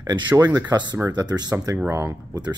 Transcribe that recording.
and showing the customer that there's something wrong with their